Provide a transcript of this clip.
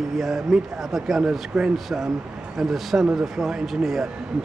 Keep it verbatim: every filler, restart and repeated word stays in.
uh, mid-upper gunner's grandson and the son of the flight engineer. And